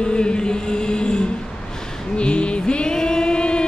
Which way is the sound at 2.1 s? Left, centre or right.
Left.